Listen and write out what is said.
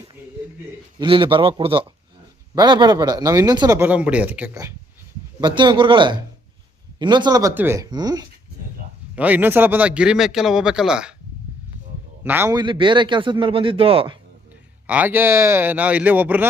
ಇಲ್ಲಿ ಇಲ್ಲಿ ಬರುವಾಗ ಕುಡ್ದು. ಬೇಡ ಬೇಡ ಬೇಡ, ನಾವು ಇನ್ನೊಂದ್ಸಲ ಬರೋಣ ಬಿಡಿ. ಅದಕ್ಕೆ ಬರ್ತೀವಿ ಗುರುಗಳೇ, ಇನ್ನೊಂದ್ಸಲ ಬರ್ತೀವಿ. ಹ್ಞೂ, ಇನ್ನೊಂದ್ಸಲ ಬಂದಾಗ ಗಿರಿಮೇಕೆಲ್ಲ ಹೋಗ್ಬೇಕಲ್ಲ. ನಾವು ಇಲ್ಲಿ ಬೇರೆ ಕೆಲಸದ ಮೇಲೆ ಬಂದಿದ್ದು. ಹಾಗೆ ನಾವು ಇಲ್ಲಿ ಒಬ್ರನ್ನ.